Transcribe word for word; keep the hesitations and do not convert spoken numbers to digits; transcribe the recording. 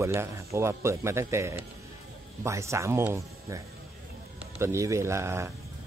แล้วเพราะว่าเปิดมาตั้งแต่ บ่ายสามโมงนะ ตอนนี้เวลา